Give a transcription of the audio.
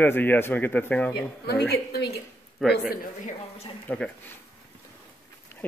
That's a yes. You want to get that thing off him? Yeah, let me get Wilson over here one more time. Okay.